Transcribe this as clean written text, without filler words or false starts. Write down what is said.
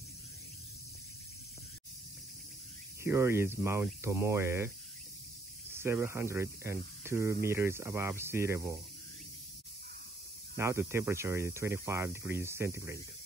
Here is Mount Tomoe, 702 meters above sea level. Now the temperature is 25 degrees centigrade.